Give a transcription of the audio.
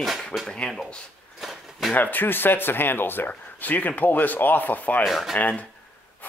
With the handles. You have two sets of handles there. So you can pull this off a fire and